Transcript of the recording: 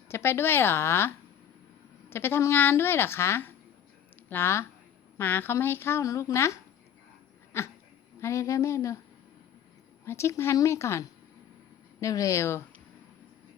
จะไปด้วยเหรอ จะไปทำงานด้วยเหรอคะ เหรอหมาเขาไม่ให้เข้านะลูกนะ อ่ะ มาเร็วๆแม่ดู มาจิกมันแม่ก่อน เร็วๆ